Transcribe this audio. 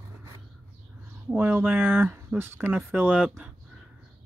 Oil there. This is going to fill up.